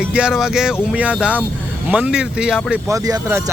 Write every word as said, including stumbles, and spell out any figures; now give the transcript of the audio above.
અગિયાર વાગે ઉમિયાધામ મંદિરથી આપણી પદયાત્રા.